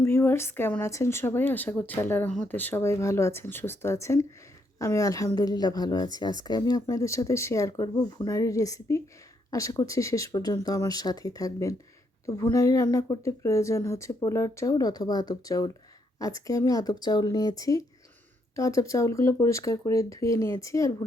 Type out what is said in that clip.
Viewers, কেমন আছেন সবাই? আশা করছি আল্লাহর রহমতে সবাই ভালো আছেন, সুস্থ আছেন। আমি আলহামদুলিল্লাহ ভালো আছি। আজকে আমি আপনাদের সাথে শেয়ার করব ভুনারির রেসিপি। আশা করছি শেষ পর্যন্ত আমার সাথেই থাকবেন। তো ভুনারি রান্না করতে প্রয়োজন হচ্ছে পোলার চাউল অথবা আতপ চাউল। আজকে আমি আতপ চাউল নিয়েছি। তো আতপ চাউলগুলো পরিষ্কার করে ধুয়ে নিয়েছি আর।